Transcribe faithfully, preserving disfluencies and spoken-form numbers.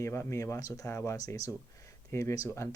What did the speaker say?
เอวะเมวะ สุทธาวาเสสุ เทเวสุ อัน